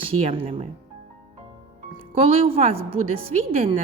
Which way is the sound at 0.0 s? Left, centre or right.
Right.